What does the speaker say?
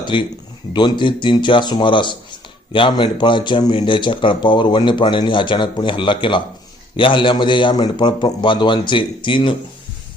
रात्री 2 ते 3च्या सुमारास या मेंढपाळाच्या मेंढ्याच्या कळपावर वन्य प्राण्यांनी अचानकपणे हल्ला केला. या हल्ल्यामध्ये या मेंढपाळ बांधवांचे तीन.